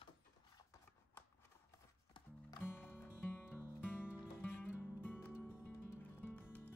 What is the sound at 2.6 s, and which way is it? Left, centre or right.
Music, left.